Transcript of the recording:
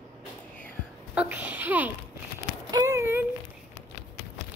Okay, and.